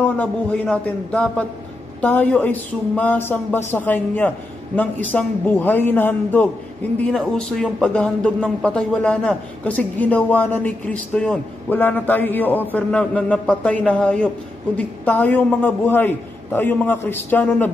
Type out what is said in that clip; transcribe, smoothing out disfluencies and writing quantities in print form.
Na buhay natin, dapat tayo ay sumasamba sa Kanya ng isang buhay na handog. Hindi na uso yung paghahandog ng patay, wala na. Kasi ginawa na ni Kristo yon. Wala na tayong i-offer na patay na hayop. Kundi tayo mga buhay, tayo mga Kristiyano na